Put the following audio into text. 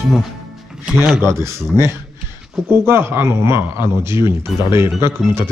の部屋がですね、ここが、まあ、自由にプラレールが組み立て